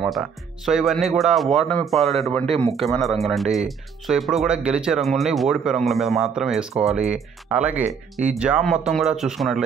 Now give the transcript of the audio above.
అనమాట. సో ఇవన్నీ కూడా ఓటమి పాలడేటువంటి ముఖ్యమైన రంగులండి. సో ఎప్పుడు కూడా గెలిచే రంగుల్ని ఓడిపోయే రంగుల మీద మాత్రం వేసుకోవాలి. అలాగే ఈ జామ్ మొత్తం కూడా చూసుకున్నట్లయితే.